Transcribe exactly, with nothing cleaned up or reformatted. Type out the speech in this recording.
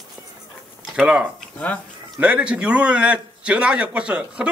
小了，啊，来这吃牛肉的来，净那些过吃，黑。